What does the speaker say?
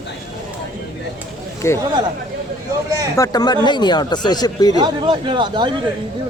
ကဲအပတ်တမတ်နှိမ့်နေအောင်18ပေးတယ် ဒီဘက်ကအများကြီးဖြစ်တယ်ဒီ။